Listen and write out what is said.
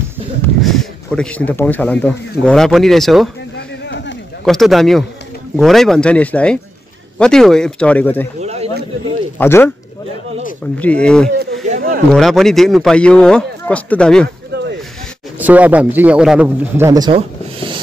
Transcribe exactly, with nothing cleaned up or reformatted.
Photo खिच्नु त पाउँछ होला नि त। घोडा पनि रहेछ हो, कस्तो दामी हो, घोडै भन्छ नि यसलाई है। कति हो चढेको चाहिँ? हजुर ए घोडा पनि देख्नु पाइयो हो, कस्तो दामी हो। सो अब हामी चाहिँ यहाँ ओह्रालो जाँदैछौँ।